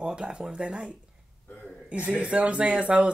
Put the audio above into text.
All platforms that night. You see what I'm saying? So.